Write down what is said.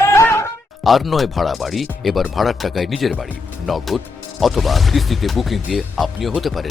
আর নয় ভাড়া বাড়ি, এবার ভাড়ার টাকায় নিজের বাড়ি। নগদ অথবা কিস্তিতে বুকিং দিয়ে আপনিও হতে পারেন।